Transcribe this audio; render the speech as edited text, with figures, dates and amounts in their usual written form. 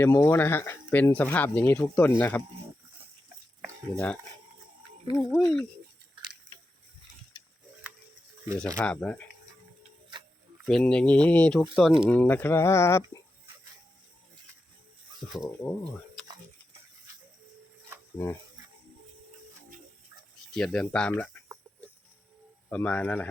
โม้นะฮะ เป็นสภาพอย่างนี้ทุกต้นนะครับ ดูนะ อุ้ย ดูสภาพนะ เป็นอย่างนี้ทุกต้นนะครับ โอ้โห นี่ ขี้เกียจเดินตามละ ประมาณนั้นนะฮะ